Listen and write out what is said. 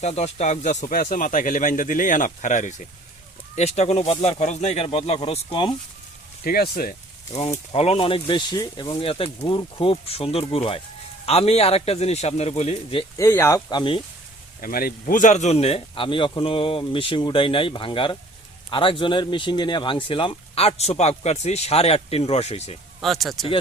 10টা আখ যা সোপে আছে মাথায় খেলে বাইন্দা দিলেই এনাফ, খাড়া রয়েছে। এক্সট্রা কোনো বদলার খরচ নাই, কারণ বদলা খরচ কম, ঠিক আছে, এবং ফলন অনেক বেশি এবং এতে গুড় খুব সুন্দর গুড় হয়। আমি আরেকটা জিনিস আপনার বলি যে এই আখ আমি মানে বোঝার জন্যে আমি এখনো মিশিং উঠাই নাই ভাঙ্গার, আর একজনের মিশিংয়ে নিয়ে ভাঙছিলাম, 800 পাক কাটছি, 8.5 টিন রস হয়েছে। আচ্ছা আচ্ছা। ঠিক আছে।